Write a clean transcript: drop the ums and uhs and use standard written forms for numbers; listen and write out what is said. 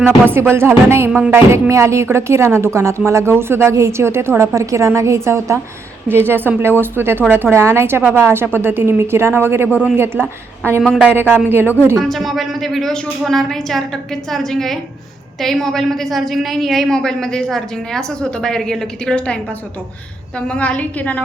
Possible झालं नाही. मग डायरेक्ट मी आली इकडं किराणा दुकानात. मला गहूसुद्धा घ्यायचे होते, थोडाफार किराणा घ्यायचा होता. जे ज्या संपल्या वस्तू त्या थोड्या थोड्या आणायच्या बाबा. अशा पद्धतीने मी किराणा वगैरे भरून घेतला आणि मग डायरेक्ट आम्ही गेलो घरी. आमच्या मोबाईलमध्ये व्हिडिओ शूट होणार नाही, 4% चार्जिंग आहे. त्याही मोबाईलमध्ये चार्जिंग नाही आणि याही मोबाईलमध्ये चार्जिंग नाही. असंच होतं, बाहेर गेलं की तिकडंच टाईमपास होतो. तर मग आली किराणा.